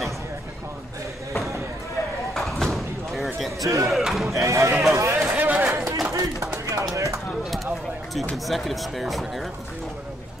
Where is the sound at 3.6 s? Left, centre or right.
Right.